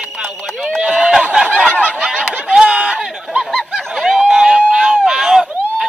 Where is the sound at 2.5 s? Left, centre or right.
Right.